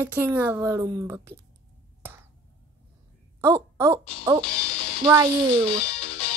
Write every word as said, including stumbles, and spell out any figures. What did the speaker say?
The king of Roomba Peak. Oh, oh, oh, Ryu.